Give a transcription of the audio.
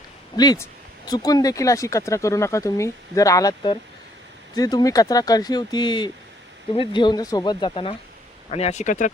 Please चुकून देखील अशी कचरा करू नका तुम्ही. जर आलात तर जे तुम्ही कचरा करशील ती तुम्हीच घेऊन जा सोबत जाताना आणि अशी कचरा.